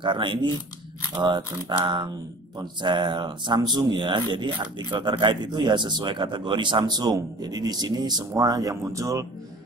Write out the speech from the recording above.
Karena ini tentang ponsel Samsung ya, jadi artikel terkait itu ya sesuai kategori Samsung. Jadi di sini semua yang muncul.